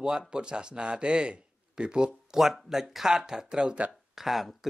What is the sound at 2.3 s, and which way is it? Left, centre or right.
Speech, centre.